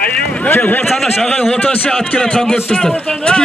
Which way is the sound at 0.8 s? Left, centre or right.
Centre.